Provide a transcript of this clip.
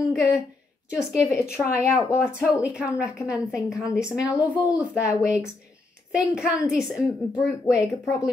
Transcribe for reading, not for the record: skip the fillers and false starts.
Younger, just give it a try out. Well, I totally can recommend Thin Candice. I mean, I love all of their wigs. Thin Candice and Brutwig are probably